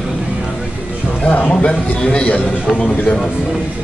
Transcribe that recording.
Ha, ama ben eline geldim, kolunu bilemem.